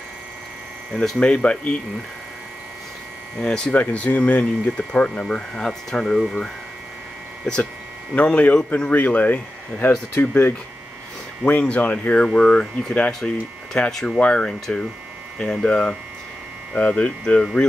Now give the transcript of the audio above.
And it's made by Eaton. And see if I can zoom in, you can get the part number. I'll have to turn it over. It's a normally open relay. It has the two big wings on it here where you could actually attach your wiring to. And the relay